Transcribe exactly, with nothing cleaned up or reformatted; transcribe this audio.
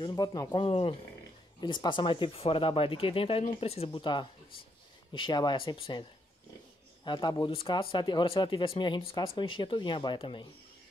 Eu não boto não. Como eles passam mais tempo fora da baia do que dentro, aí não precisa botar, encher a baia cem por cento. Ela tá boa dos cascos. Agora se ela tivesse meio dos cascos, eu enchia todinha a baia também.